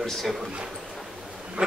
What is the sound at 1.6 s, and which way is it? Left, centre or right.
Insect, right.